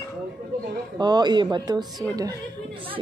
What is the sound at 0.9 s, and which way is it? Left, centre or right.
A woman's voice, centre.